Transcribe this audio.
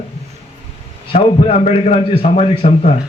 शाहू फुले आंबेडकरांची सामाजिक क्षमता.